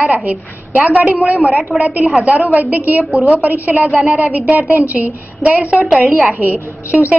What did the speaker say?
आहेत. या गाडीमुळे मराठवाड्यातील हजारो वैद्यकीय पूर्व परीक्षेला जाणाऱ्या विद्यार्थ्यांची गैरसोय टळली आहे. शिवसेना.